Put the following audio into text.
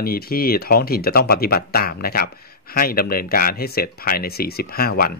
ณีที่ท้องถิ่นจะต้องปฏิบัติตามนะครับให้ดำเนินการให้เสร็จภายใน 45 วัน